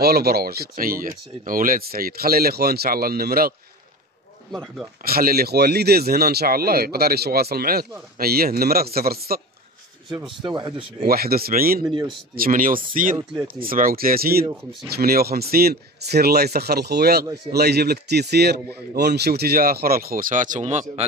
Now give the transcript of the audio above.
والبروج. اييه ولاد سعيد. خلي الاخوان ان شاء الله النمرة. مرحبا. خلي الاخوان اللي داز هنا ان شاء الله يقدر يتواصل معاك. اييه النمرة 06 06 71 71 68 68 37 57 58. سير الله يسخر لخويا، الله يجيب لك التيسير. ونمشيو تجاه آخر الخوت. ها انتوما.